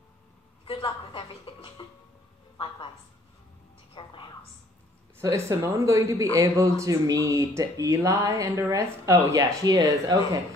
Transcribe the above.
Good luck with everything. Likewise. Take care of my house. So is Simone going to be able to meet Eli and the rest? Oh yeah, she is. Okay.